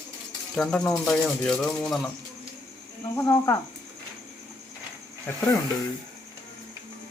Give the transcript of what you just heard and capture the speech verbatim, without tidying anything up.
രണ്ടെണ്ണം ഉണ്ടാക്കിയാൽ മതിയോ അതോ മൂന്നെണ്ണം? നമുക്ക് നോക്കാം. എത്രയുണ്ട്?